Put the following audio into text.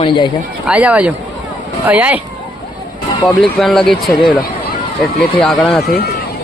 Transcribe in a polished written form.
જાય છે. આ જવા જો. આય પબ્લિક પેન લગી જ છે, જોઈ લો, એટલીથી આગળ નથી.